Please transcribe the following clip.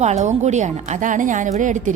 വളവും കൂടിയാണ്. അതാണ് ഞാനിവിടെ എടുത്തിരിക്കുന്നത്.